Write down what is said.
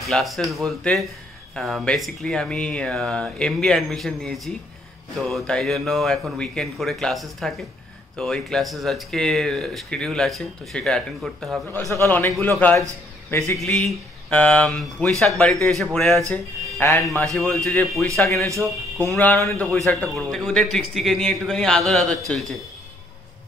Classes বলতে basically আমি MBA admission নিয়েছি, তো তাই জন্য এখন উইকেন্ড করে ক্লাসেস থাকে। তো ওই ক্লাসেস আজকে শিডিউল আছে, তো সেটা অ্যাটেন্ড করতে হবে। সকাল সকাল অনেকগুলো কাজ। বেসিক্যালি পুঁই শাক বাড়িতে এসে পড়ে আছে, অ্যান্ড মাসি বলছে যে পুঁই শাক এনেছো, কুমড়ো আনোনি, তো পুঁই শাকটা করবো। ওদের ট্রিক্সটিকে নিয়ে একটুখানি আদর আদর চলছে।